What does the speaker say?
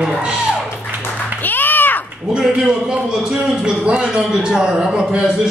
Yeah! We're going to do a couple of tunes with Ryan on guitar. I'm going to pass this.